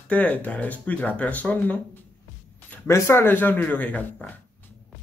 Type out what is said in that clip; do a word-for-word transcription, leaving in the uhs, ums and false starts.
Dans l'esprit de la personne, non? Mais ça, les gens ne le regardent pas.